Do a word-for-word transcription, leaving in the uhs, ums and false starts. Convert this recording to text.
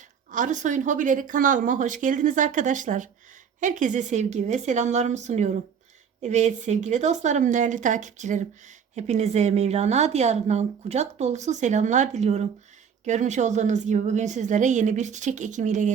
Arısoy'un Hobileri kanalıma hoş geldiniz arkadaşlar. Herkese sevgi ve selamlarımı sunuyorum. Evet sevgili dostlarım, değerli takipçilerim. Hepinize Mevlana diyarından kucak dolusu selamlar diliyorum. Görmüş olduğunuz gibi bugün sizlere yeni bir çiçek ekimiyle geldim.